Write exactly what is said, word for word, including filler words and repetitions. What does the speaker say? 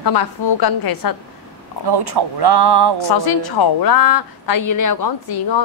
同埋附近其實好嘈啦。會首先嘈啦，第二你又講治安。